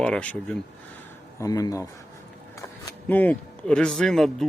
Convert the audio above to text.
Щоб він оминав. Ну, резина.